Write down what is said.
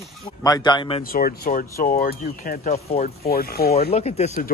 My diamond sword, sword, sword. You can't afford, Ford, Ford. Look at this.